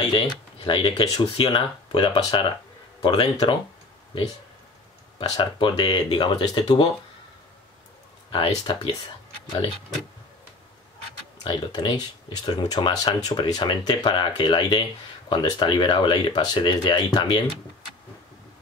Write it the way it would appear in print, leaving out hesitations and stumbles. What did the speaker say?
El aire que succiona pueda pasar por dentro, ¿veis? Pasar por digamos, de este tubo a esta pieza, ¿vale? Ahí lo tenéis. Esto es mucho más ancho precisamente para que el aire, cuando está liberado, el aire pase desde ahí también.